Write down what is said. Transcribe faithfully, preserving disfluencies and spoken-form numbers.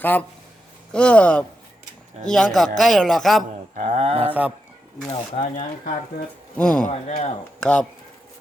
ครับก็อีหยังก็ใกล้แล้วล่ะครับ เออครับ นะครับ เลี้ยวขายังคาดเกิด อืม ร้อยแล้ว ครับ